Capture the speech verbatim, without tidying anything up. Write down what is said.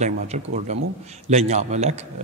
ማድረግ or ደግሞ ለእኛ መላክ።